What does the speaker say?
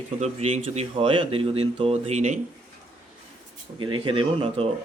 মতো ব্রিডিং যদি হয়, আর দীর্ঘদিন তো দেই নেই, ওকে রেখে দেবো, নয়তো।